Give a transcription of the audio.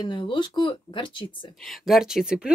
Ложку горчицы. Горчицы.